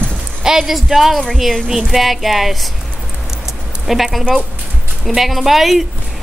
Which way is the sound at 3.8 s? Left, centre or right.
Centre.